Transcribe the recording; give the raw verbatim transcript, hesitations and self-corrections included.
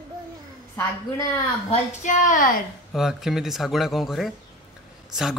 ଶାଗୁଣା ଭଲଚର। କେମିତି ଶାଗୁଣା କ'ଣ କରେ? ଶାଗୁଣା।